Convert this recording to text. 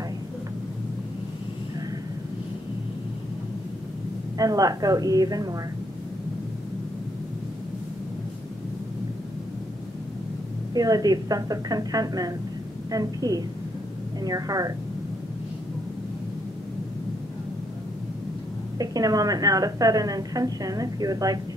And let go even more. Feel a deep sense of contentment and peace in your heart. Taking a moment now to set an intention if you would like.